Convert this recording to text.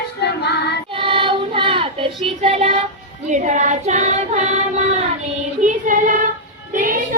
माझ्या उन्हात शिजला, निढळाच्या घामाने भिजला देश.